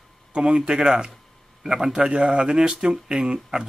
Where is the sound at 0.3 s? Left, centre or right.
Right.